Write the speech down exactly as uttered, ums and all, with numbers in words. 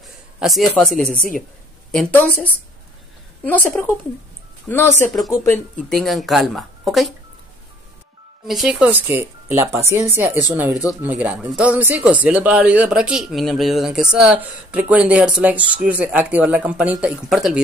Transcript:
Así de fácil y sencillo. Entonces, no se preocupen. No se preocupen y tengan calma, ¿ok? Mis chicos, que la paciencia es una virtud muy grande. Entonces, mis chicos, yo les voy a dejar el video por aquí. Mi nombre es Jordan Quesada. Recuerden dejar su like, suscribirse, activar la campanita y compartir el video.